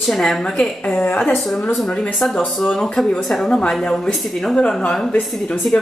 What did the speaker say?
H&M, che adesso che me lo sono rimessa addosso non capivo se era una maglia o un vestitino, però no, è un vestitino, si